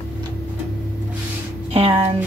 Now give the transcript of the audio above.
And